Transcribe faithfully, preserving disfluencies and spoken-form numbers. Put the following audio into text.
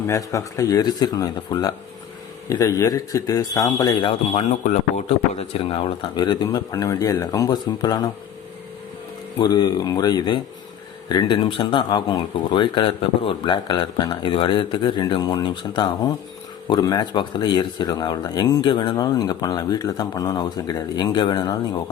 Match பாக்ஸில் எரிச்சிடணும் இதை ஃபுல்லாக. இதை எரிச்சிட்டு சாம்பலை ஏதாவது மண்ணுக்குள்ளே போட்டு புதைச்சிருங்க, அவ்வளோதான். வேறு எதுவுமே பண்ண வேண்டிய இல்லை. ரொம்ப சிம்பிளான ஒரு முறை இது. ரெண்டு நிமிஷம் தான் ஆகும் உங்களுக்கு. ஒரு white colour paper, ஒரு பிளாக் கலர் பேனா, இது வரைகிறதுக்கு ரெண்டு மூணு நிமிஷம் தான் ஆகும். ஒரு மேட்ச் பாக்ஸில் எரிச்சிடுங்க, அவ்வளோதான். எங்கே வேணும்னாலும் நீங்கள் பண்ணலாம். வீட்டில் தான் பண்ணணும்னு அவசியம் கிடையாது. எங்கே வேணும்னாலும் நீங்கள்.